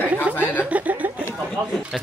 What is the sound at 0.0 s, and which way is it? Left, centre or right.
Chuckle, right.